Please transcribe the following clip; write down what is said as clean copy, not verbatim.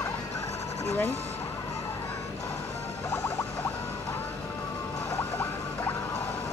You ready?